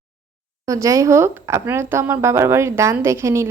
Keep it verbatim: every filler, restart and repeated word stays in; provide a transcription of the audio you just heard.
তো যাই হোক, আপনারা তো আমার বাবার বাড়ির দান দেখে নিলেন।